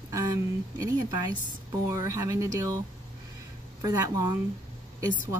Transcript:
Any advice for having to deal for that long is welcome.